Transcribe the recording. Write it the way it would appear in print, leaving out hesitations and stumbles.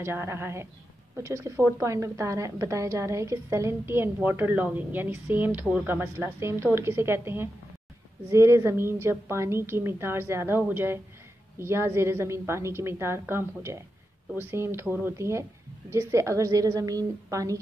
जा रहा है। बच्चों, इसके फोर्थ पॉइंट में बताया जा रहा है कि salinity and water logging यानी सेम थोर का मसला। सेम थोर किसे कहते हैं? ज़ेर ज़मीन जब पानी की मिकदार ज़्यादा हो जाए या ज़ेर ज़मीन पानी की मिकदार कम हो जाए तो वो सेम थोर होती है, जिससे अगर ज़ेर ज़मीन पानी।